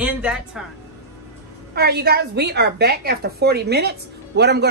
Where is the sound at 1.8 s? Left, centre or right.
Right.